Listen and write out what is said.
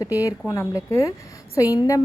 இருக்கும் நம்மளுக்கு. ஸோ இந்த.